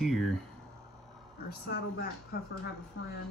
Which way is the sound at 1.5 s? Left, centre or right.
Left.